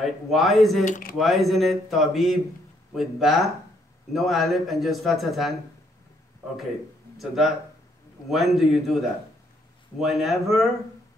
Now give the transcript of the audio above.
Right? Why isn't it tabib with ba, no alif, and just fathatan? Okay, so that, when do you do that? Whenever